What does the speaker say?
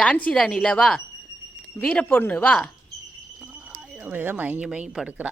ஜான்சி ராணியில் வா, வீர பொண்ணு வா. ஏதோ மயங்கி மயங்கி படுக்கிறான்.